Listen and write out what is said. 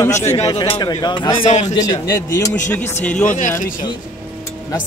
На самом деле не, дуюмуши ки серьёзно ҳами ки.